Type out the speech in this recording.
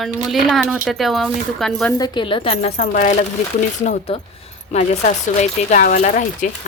पण मुली लहान होत्या तेव्हा मी दुकान बंद केलं, त्यांना सांभाळायला घरी कुणीच नव्हतं. माझ्या सासूबाई ते गावाला राहायचे.